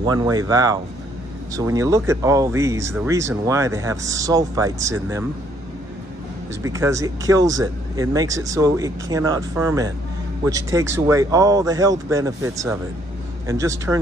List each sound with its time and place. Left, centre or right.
0.0 s speech: centre
6.6 s speech: centre